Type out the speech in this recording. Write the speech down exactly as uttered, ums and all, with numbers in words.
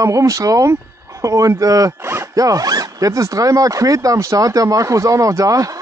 Am Rumschrauben und äh, ja, jetzt ist dreimal Queten am Start, der Marco ist auch noch da.